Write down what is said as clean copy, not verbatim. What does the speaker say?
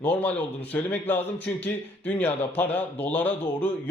Normal olduğunu söylemek lazım. Çünkü dünyada para dolara doğru